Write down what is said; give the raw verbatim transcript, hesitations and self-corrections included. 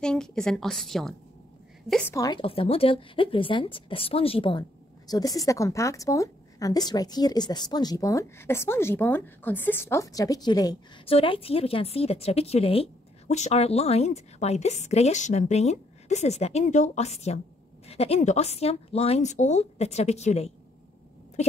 Thing is an osteon. This part of the model represents the spongy bone. So this is the compact bone, and this right here is the spongy bone. The spongy bone consists of trabeculae. So right here we can see the trabeculae, which are lined by this grayish membrane. This is the endosteum. The endosteum lines all the trabeculae. We